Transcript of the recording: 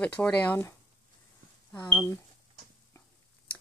It tore down.